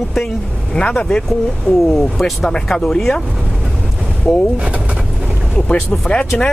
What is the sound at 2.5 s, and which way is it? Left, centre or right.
Speech, centre.